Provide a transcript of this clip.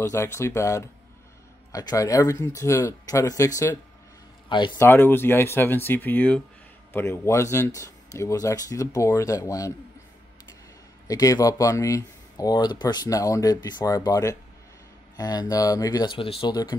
Was actually bad. I tried everything to try to fix it. I thought it was the i7 CPU, but it wasn't. It was actually the board that went. It gave up on me, or the person that owned it before I bought it. And maybe that's why they sold their computer.